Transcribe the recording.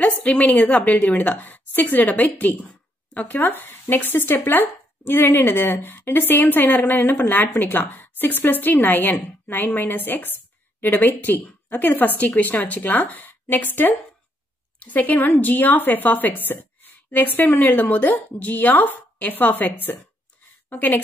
Plus remaining இருக்குது அப்படியே எழுதிட வேண்டியதான், 6 divide by 3. ஓகேவா? நெக்ஸ்ட் ஸ்டெப்பில் இது ரெண்டு என்னது? ரெண்டு சேம் சைனாக இருக்குன்னா என்ன பண்ணலாம்? ஆட் பண்ணிக்கலாம். 6 plus 3 9, 9 minus x divide by 3. Okay, இது ஃபர்ஸ்ட் ஈக்குவேஷனை வச்சுக்கலாம். Next second one, g of f of x. இதை எக்ஸ்பிளைன் பண்ணி எழுதும் போது g of f of x. Okay, next.